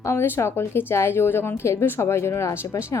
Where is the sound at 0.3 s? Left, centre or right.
Left.